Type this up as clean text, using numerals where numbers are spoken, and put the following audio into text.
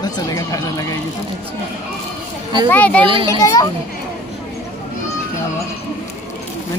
चलेगा कैसा लगेगी तो। अरे तो बोले नहीं ना इसके लिए। क्या हुआ?